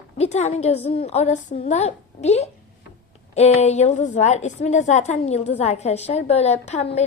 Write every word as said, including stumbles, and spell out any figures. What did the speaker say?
Bir tane gözünün orasında bir e, yıldız var. İsmi de zaten Yıldız arkadaşlar. Böyle pembe.